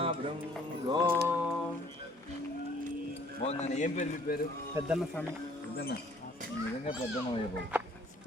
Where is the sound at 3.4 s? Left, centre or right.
Left.